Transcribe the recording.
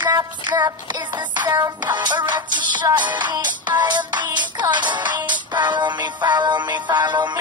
Snap, snap is the sound. Paparazzi shot me. I am the economy. Follow me, follow me, follow me.